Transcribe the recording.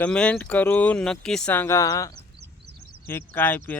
Comment करून नक्की सांगा हे काय पेर.